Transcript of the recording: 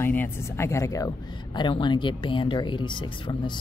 Finances. I gotta go. I don't want to get banned or 86 from this.